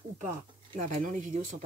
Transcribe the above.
Ou pas. Ah bah non, les vidéos sont pas.